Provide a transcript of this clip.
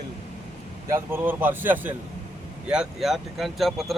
त्याचबरोबर बार्शी असेल, या या ठिकाणच्या पत्र.